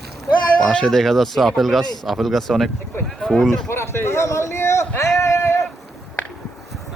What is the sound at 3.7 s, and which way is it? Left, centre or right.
Speech, left.